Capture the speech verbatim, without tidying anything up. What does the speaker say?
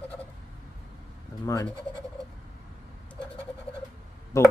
Never mind. Boom.